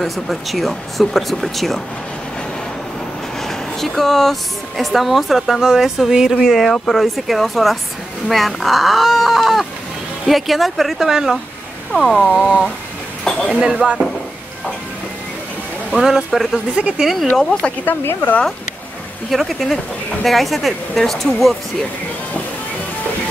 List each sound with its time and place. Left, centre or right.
0.0 s speech: centre
3.4 s speech: centre
11.9 s speech: centre
13.5 s speech: centre
16.0 s speech: centre
17.0 s speech: centre
17.4 s speech: centre
17.8 s speech: left
19.3 s speech: centre